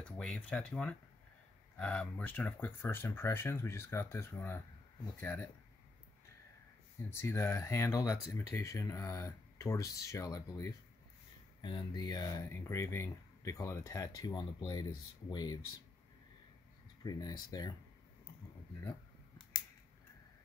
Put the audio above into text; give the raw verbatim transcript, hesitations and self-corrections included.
Wave tattoo on it. Um, we're just doing a quick first impressions. We just got this. We wanna look at it. You can see the handle, that's imitation uh, tortoise shell, I believe. And then the uh, engraving, they call it a tattoo on the blade, is waves. It's pretty nice there. I'll open it up.